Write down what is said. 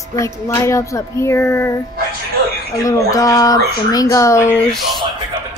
Like light ups up here, a little dog, flamingos.